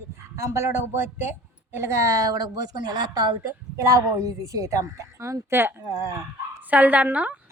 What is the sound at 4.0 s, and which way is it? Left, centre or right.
A woman's voice, right.